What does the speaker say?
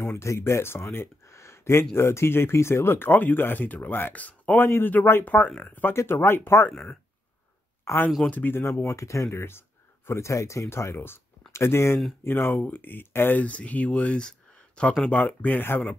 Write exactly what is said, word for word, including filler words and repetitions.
Want to take bets on it. Then uh, T J P said, look, all of you guys need to relax. All I need is the right partner. If I get the right partner, I'm going to be the number one contenders for the tag team titles. And then, you know, as he was talking about being having a